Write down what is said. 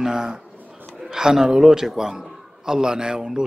Hana lolote kwangu. Allah anayaondosha.